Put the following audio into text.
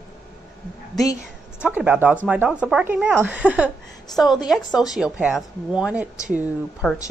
Talking about dogs, my dogs are barking now. So the ex-sociopath wanted to